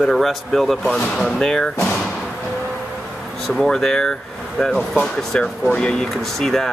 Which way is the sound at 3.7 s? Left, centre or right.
Centre.